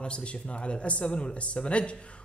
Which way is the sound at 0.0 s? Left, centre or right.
Left.